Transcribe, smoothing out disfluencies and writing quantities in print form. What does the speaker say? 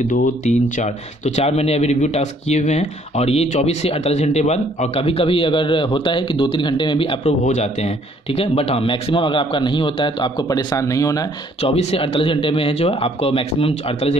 2 3 4, तो 4 मैंने अभी रिव्यू टास्क किए हुए हैं और ये 24 से 48 घंटे बाद, और कभी कभी अगर होता है कि 2-3 घंटे में भी अप्रूव हो जाते हैं, ठीक है। बट हाँ, मैक्सिमम अगर आपका नहीं होता है तो आपको परेशान नहीं होना है। 24 से 48 घंटे में है जो आपको मैक्सिमम 48।